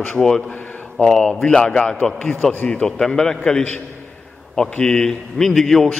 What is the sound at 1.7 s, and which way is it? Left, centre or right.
Speech, centre.